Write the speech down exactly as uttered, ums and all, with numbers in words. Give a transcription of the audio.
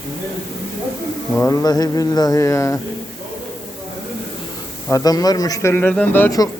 Vallahi billahi ya. Adamlar müşterilerden daha çok.